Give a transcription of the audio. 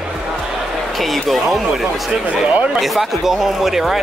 Can you go home with it the same day? If I could go home with it right